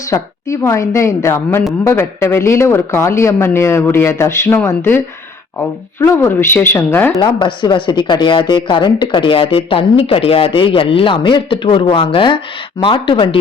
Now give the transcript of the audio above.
சக்தி வாய்ந்த இந்த அம்மன் ரொம்ப வெட்ட வெளியில ஒரு காளியம்மன் உடைய தரிசனம் வந்து அவ்வளோ ஒரு விசேஷங்க. எல்லாம் பஸ் வசதி கிடையாது, கரண்ட் கிடையாது, தண்ணி கிடையாது, எல்லாமே எடுத்துட்டு வருவாங்க. மாட்டு வண்டி.